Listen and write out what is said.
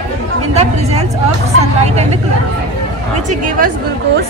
In the presence of sunlight and chlorophyll, which give us glucose.